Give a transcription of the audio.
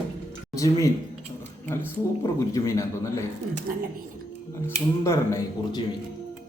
കുർജിമീൻ നല്ല സൂപ്പർ കുർജിമീനാന്ന് തോന്നുന്നല്ലേ? നല്ല മീൻ. നല്ല സുന്ദരനായി കുർജിമീൻ.